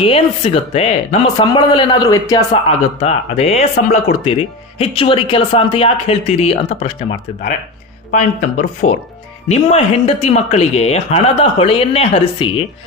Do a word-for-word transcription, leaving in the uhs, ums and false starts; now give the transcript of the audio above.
ಏನ್ ಸಿಗುತ್ತೆ? ನಮ್ಮ ಸಂಬಳದಲ್ಲಿ ಏನಾದರೂ ವ್ಯತ್ಯಾಸ ಆಗುತ್ತಾ? ಅದೇ ಸಂಬಳ ಕೊಡ್ತೀರಿ, ಹೆಚ್ಚುವರಿ ಕೆಲಸ ಅಂತ ಯಾಕೆ ಹೇಳ್ತೀರಿ ಅಂತ ಪ್ರಶ್ನೆ ಮಾಡ್ತಿದ್ದಾರೆ. Point number four, ನಿಮ್ಮ ಹೆಂಡತಿ ಮಕ್ಕಳಿಗೆ ಹಣದ ಹೊಳೆಯನ್ನೇ ಹರಿಸಿ.